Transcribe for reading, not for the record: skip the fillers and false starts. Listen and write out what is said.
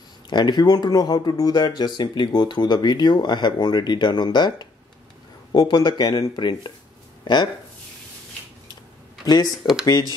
And if you want to know how to do that, just simply go through the video I have already done on that. Open the Canon Prynt app. Place a page